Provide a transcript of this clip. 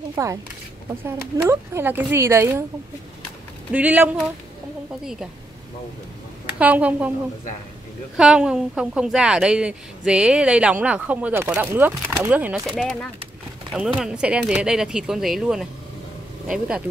Không phải, không sao đâu. Nước hay là cái gì đấy không, túi ni lông thôi, không có gì cả. Không, không, không, không. Không, không, không, không ra ở đây dế đây đóng là không bao giờ có đọng nước. Đọng nước thì nó sẽ đen á. Đọng nước nó sẽ đen dế, đây là thịt con dế luôn này. Đấy, với cả túi.